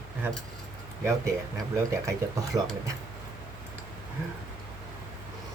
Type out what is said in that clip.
นะครับ แล้วแต่นะครับ แล้วแต่ใครจะต่อรองเลยนะ